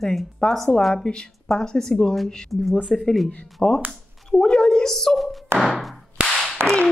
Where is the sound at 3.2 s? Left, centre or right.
Centre.